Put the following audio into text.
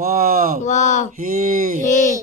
واو. واو. هي. هي.